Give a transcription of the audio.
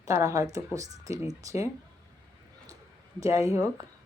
তারা হয়তো প্রস্তুতি নিচ্ছে। যাই হোক।